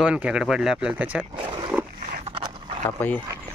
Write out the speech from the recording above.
दोन खेकडे पडले आपल्याला त्याच्यात. हा पाहिजे.